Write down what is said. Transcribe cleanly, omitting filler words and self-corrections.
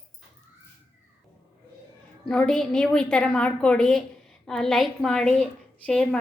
ನೋಡಿ, ನೀವು ಈ ಥರ ಮಾಡಿಕೊಡಿ, ಲೈಕ್ ಮಾಡಿ, ಶೇರ್ ಮಾಡಿ.